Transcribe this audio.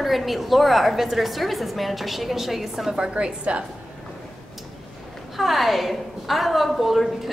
And meet Laura, our visitor services manager. She can show you some of our great stuff. Hi, I love Boulder because